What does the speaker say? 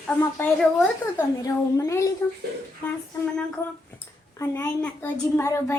આમાં પાસે રવો હતો તો મેં રવો બનાવી લીધો નાસ્તામાં નાખો. અને અહીંના તો હજી મારો ભાઈ.